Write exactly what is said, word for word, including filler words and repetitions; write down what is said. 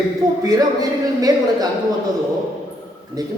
எப்போ பிற உயிர்கள் மேல் உனக்கு அன்பு வந்ததோ, இன்னைக்கு.